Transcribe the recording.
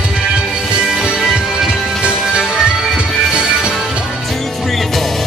1, 2, 3, 4.